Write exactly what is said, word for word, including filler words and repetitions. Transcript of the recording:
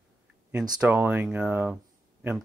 Installing uh, M